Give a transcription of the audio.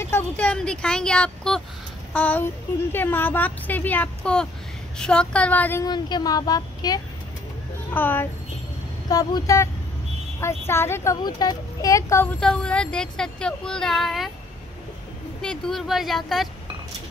कबूतर हम दिखाएंगे आपको और उनके माँ बाप से भी आपको शौक करवा देंगे उनके माँ बाप के। और कबूतर और सारे कबूतर, एक कबूतर उधर देख सकते हो उड़ रहा है इतनी दूर पर जाकर।